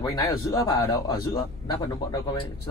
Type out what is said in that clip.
Bánh lái ở giữa và ở đâu? Ở giữa. Đa phần nó bọn đâu có.